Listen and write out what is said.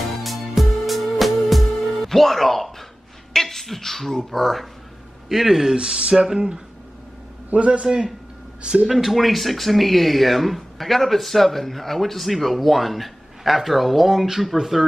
What up? It's the Trooper. It is 7, what does that say? 7:26 in the AM. I got up at 7. I went to sleep at 1 after a long Trooper.